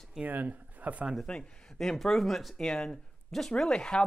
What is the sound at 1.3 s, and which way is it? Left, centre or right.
Speech, centre.